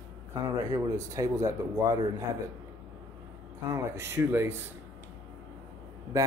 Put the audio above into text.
Kind of right here where this table's at, but wider, and have it kind of like a shoelace.